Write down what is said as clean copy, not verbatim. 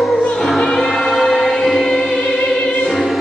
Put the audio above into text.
Running.